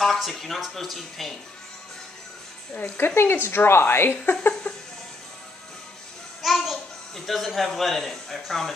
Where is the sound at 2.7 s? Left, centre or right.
Left.